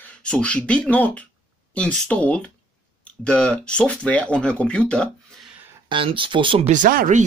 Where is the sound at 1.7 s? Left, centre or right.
Centre.